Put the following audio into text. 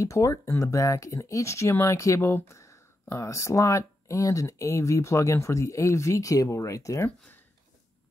Port in the back, an HDMI cable slot, and an AV plug-in for the AV cable right there.